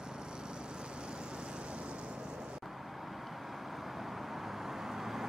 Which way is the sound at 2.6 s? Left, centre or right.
Centre.